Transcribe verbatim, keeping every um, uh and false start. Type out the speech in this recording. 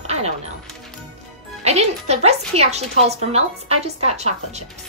I don't know. I didn't, the recipe actually calls for melts. I just got chocolate chips.